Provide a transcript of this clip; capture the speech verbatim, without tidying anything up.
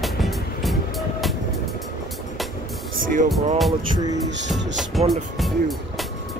See over all the trees, just wonderful view.